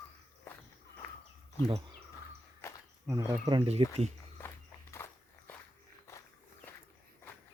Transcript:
ഉണ്ടോ, നമ്മുടെ ഫ്രണ്ടിലേക്ക് എത്തി.